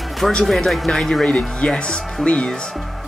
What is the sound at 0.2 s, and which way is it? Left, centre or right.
Speech, centre.